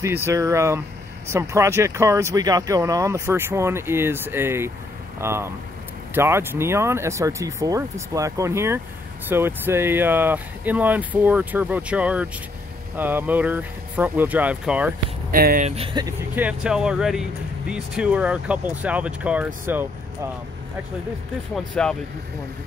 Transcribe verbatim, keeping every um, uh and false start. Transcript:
These are um, some project cars we got going on. The first one is a um, Dodge Neon S R T four, this black one here. So it's a uh, inline four turbocharged uh, motor, front wheel drive car. And if you can't tell already, these two are our couple salvage cars. So um, actually this, this one's salvage, this one just